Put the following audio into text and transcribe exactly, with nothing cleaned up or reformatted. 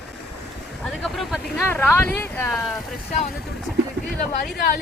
அதுக்கப்புறம் பார்த்தீங்கன்னா இறாலு ஃப்ரெஷ்ஷாக வந்து துடிச்சிட்டு இருக்கு. இல்லை வரி இறாலு.